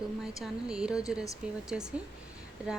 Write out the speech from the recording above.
To my channel. ఈరోజు recipe వచ్చేసి.